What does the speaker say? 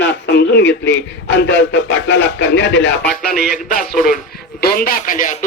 समजून घेतली आणि त्यानंतर पाटलाला कन्या दिल्या. पाटलाने एकदा सोडून दोनदा खाल्या.